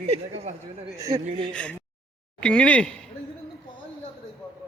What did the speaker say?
Kingini.